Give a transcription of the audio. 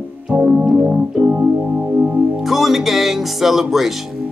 Kool and the Gang Celebration.